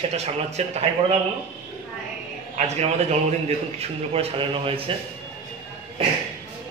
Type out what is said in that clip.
সেটা সামলাচ্ছেন, হাই করে দাও। আজকে আমাদের জন্মদিন, দেখুন কি সুন্দর করে সাজানো হয়েছে।